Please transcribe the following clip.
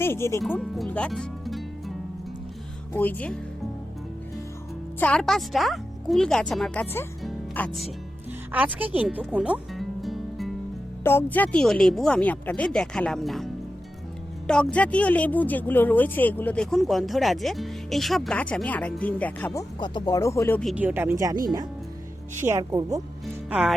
এই যে দেখুন কুল গাছ, ওই যে 4-5টা কুল গাছ আমার কাছে আছে। আজকে কিন্তু কোনো টক জাতীয় লেবু আমি আপনাদের দেখালাম না। টক জাতীয় লেবু যেগুলো রয়েছে এগুলো দেখুন গন্ধরাজের, এইসব গাছ আমি আরেকদিন দেখাবো। কত বড় হলেও ভিডিওটা আমি জানি না, শেয়ার করব। আর